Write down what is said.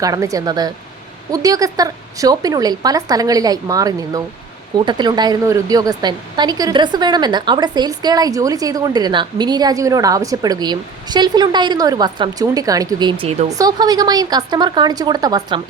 കടന്നു ചെന്നത്. ഉദ്യോഗസ്ഥർ ഷോപ്പിനുള്ളിൽ പല സ്ഥലങ്ങളിലായി മാറി നിന്നു. കൂട്ടത്തിലുണ്ടായിരുന്ന ഒരു ഉദ്യോഗസ്ഥൻ തനിക്കൊരു ഡ്രസ്സ് വേണമെന്ന് അവിടെ സെയിൽസ് ഗേളായി ജോലി ചെയ്തുകൊണ്ടിരുന്ന മിനി രാജുവിനോട് ആവശ്യപ്പെടുകയും ഷെൽഫിലുണ്ടായിരുന്ന ഒരു വസ്ത്രം ചൂണ്ടിക്കാണിക്കുകയും ചെയ്തു. സ്വാഭാവികമായും കസ്റ്റമർ കാണിച്ചു കൊടുത്ത വസ്ത്രം